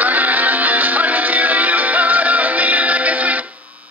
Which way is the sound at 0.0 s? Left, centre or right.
Right.